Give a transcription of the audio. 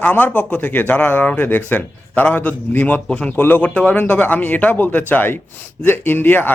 আমার পক্ষ থেকে যারা রান আউটে দেখছেন তারা হয়তো দ্বিমত পোষণ করলেও করতে পারবেন, তবে আমি এটা বলতে চাই যে ইন্ডিয়া।